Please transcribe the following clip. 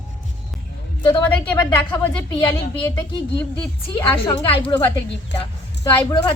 তো তোমাদেরকে এবার দেখাবো যে পিয়ালির বিয়েতে কি গিফট দিচ্ছি আর সঙ্গে আইবুড়ো ভাতের গিফটটা। তো আইবুড়ো ভাত।